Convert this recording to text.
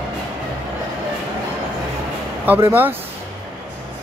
Abre más.